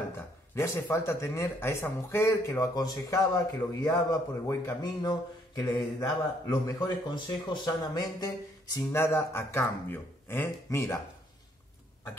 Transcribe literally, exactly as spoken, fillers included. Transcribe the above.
Le hace falta tener a esa mujer que lo aconsejaba, que lo guiaba por el buen camino, que le daba los mejores consejos sanamente, sin nada a cambio, ¿eh? Mira.